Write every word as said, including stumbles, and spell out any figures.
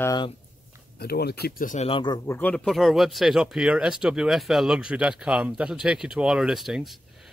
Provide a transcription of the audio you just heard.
Um, I don't want to keep this any longer. We're going to put our website up here, S W F L luxury dot com. That'll take you to all our listings.